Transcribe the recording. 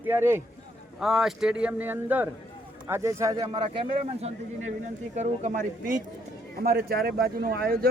અત્યારે આ સ્ટેડિયમની અંદર આજે સાથે અમારા કેમેરામેન શાંતિજીને વિનંતી કરું કે અમારી પીચ, અમારે ચારે બાજુનું આયોજન.